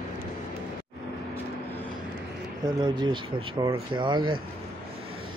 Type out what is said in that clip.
चलो जी, इसको छोड़ के आ गए।